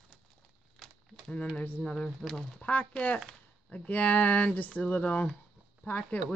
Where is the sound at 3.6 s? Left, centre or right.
Left.